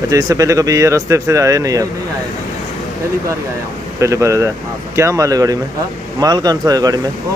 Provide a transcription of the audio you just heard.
अच्छा, इससे पहले कभी ये रास्ते से आए नहीं आप? नहीं आए, नहीं आए, पहली बार ही आया हूँ। पहली बार आया। हाँ सर। क्या माल है गाड़ी में? हाँ? माल कौन सा है गाड़ी में? वो।